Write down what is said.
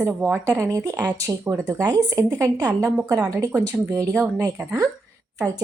అసలు వాటర్ అనేది యాడ్ చేయకూడదు గైస్, ఎందుకంటే అల్లం ముక్కలు ఆల్రెడీ కొంచెం వేడిగా ఉన్నాయి కదా ఫ్రై.